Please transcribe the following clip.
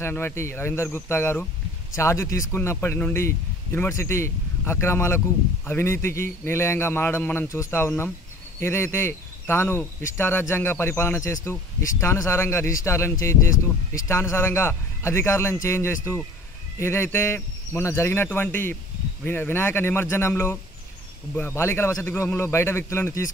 అయినటువంటి రవీందర్ గుప్తా గారు ఛార్జ్ తీసుకున్నప్పటి నుండి యూనివర్సిటీ అక్రమాలకు, అవినీతికి నిలయంగా మారడం మనం చూస్తూ ఉన్నాం. ఏదైతే తాను ఇష్టారాజ్యంగా పరిపాలన చేస్తూ, ఇష్టానుసారంగా రిజిస్ట్రార్లను చేంజ్ చేస్తూ, ఇష్టానుసారంగా అధికారులను చేంజ్ చేస్తూ, ఏదైతే మొన్న జరిగినటువంటి వినాయక నిమజ్జనంలో బాలికల వసతి గృహంలో బయట వ్యక్తులను తీసుకు.